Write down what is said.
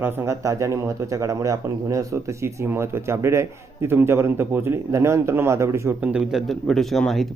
सांगा. ताज्या आणि महत्त्वाच्या घडामोडी आपण घेऊन असतो, तशीच ही महत्त्वाची अपडेट आहे ती तुमच्यापर्यंत पोहोचली. धन्यवाद मित्रांनो, माझा व्हिडिओ शेवटपर्यंत बघितल्याबद्दल. भेटू माहिती.